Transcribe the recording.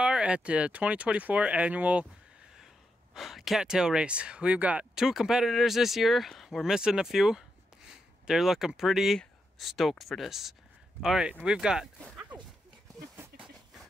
Are at the 2024 annual Cattail race. We've got two competitors this year. We're missing a few. They're looking pretty stoked for this. All right, we've got